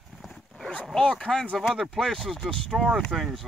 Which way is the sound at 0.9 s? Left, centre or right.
Centre.